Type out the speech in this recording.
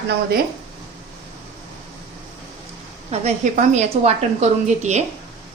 वाटणामध्ये आता हे पहा, मी याचं वाटण करून घेते.